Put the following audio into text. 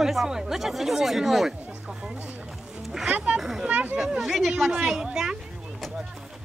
Восьмой. Значит, седьмой. Седьмой. А папа машину снимает, да?